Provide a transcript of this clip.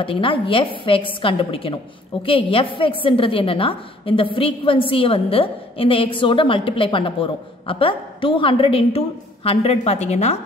பார்த்தீங்கன்னா எஃப்எக்ஸ் கண்டுபிடிக்கணும். ஓகே, எஃப்எக்ஸ்ன்றது என்னன்னா இந்த ஃப்ரீக்வன்சியை வந்து இந்த எக்ஸோட மல்டிப்ளை பண்ண போகிறோம். அப்போ 200 இன்டூ 100 பார்த்தீங்கன்னா.